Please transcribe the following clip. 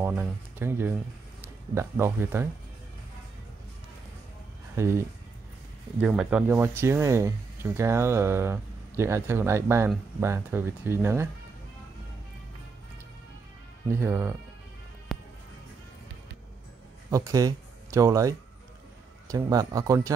ហ្នឹងអញ្ចឹងយើងដាក់ដុសវាទៅហើយយើងមិនទាន់យកមកជាងទេជួនកាលយើងអាចធ្វើខ្លួនឯងបានបាទធ្វើវិធីហ្នឹងណានេះ។ OK ចូលហើយអញ្ចឹងបាទអរគុណ។